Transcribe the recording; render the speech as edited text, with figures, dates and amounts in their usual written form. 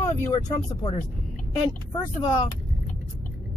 Of you are Trump supporters. And first of all,